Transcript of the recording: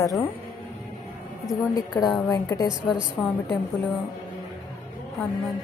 ఇదిగోండి ఇక్కడ వెంకటేశ్వర స్వామి టెంపుల్, హనుమాన్.